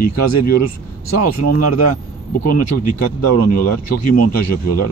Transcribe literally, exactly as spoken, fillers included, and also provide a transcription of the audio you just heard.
İkaz ediyoruz. Sağ olsun onlar da bu konuda çok dikkatli davranıyorlar. Çok iyi montaj yapıyorlar.